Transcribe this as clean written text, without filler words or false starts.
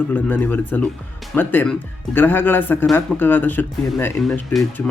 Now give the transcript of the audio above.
ನಿವಾರಿಸಲು ಮತ್ತು ಗ್ರಹಗಳ ಸಕಾರಾತ್ಮಕವಾದ ಶಕ್ತಿಯನ್ನು ಇನ್ನಷ್ಟು ಹೆಚ್ಚು.